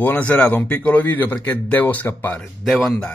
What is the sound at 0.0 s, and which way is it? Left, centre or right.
Speech, centre.